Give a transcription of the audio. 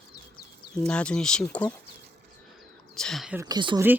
나중에 심고. 자, 이렇게 해서 우리.